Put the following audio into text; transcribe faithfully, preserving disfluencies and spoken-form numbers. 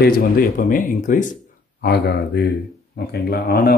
வந்து எப்போவுமே இன்க்ரீஸ் ஆகாது, ஓகேங்களா? ஆனால்.